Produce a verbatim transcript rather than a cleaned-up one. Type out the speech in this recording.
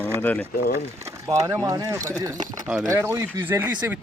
Mehmet Ali. Tamam. Bahane mahane yok hacı. Hadi. Eğer o ip yüz elli ise bitti.